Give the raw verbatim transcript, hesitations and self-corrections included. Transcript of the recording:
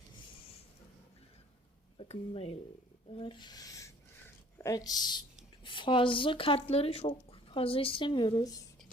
Bakın beyler. Evet. Fazla kartları çok fazla istemiyoruz.